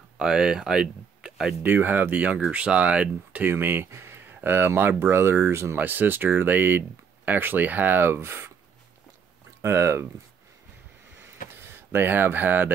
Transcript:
I do have the younger side to me. My brothers and my sister, they actually have, they have had